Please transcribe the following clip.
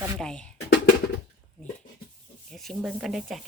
ส่ำใด นี่ เดี๋ยวชิมเบิ่งก่อนเด้อจ้ะ